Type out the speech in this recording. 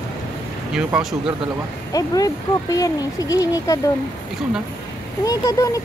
Hingi pa ako sugar, dalawa. Eh, brave coffee yan eh. Sige, hingi ka doon. Ikaw na. Hingi ka doon.